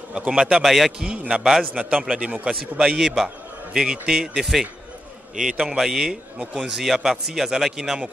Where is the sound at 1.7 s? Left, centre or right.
Right.